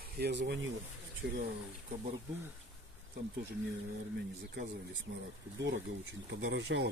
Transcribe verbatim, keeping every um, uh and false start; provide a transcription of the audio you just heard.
Я звонил вчера в Кабарду, там тоже мне армяне заказывали смарагд. Дорого очень, подорожало.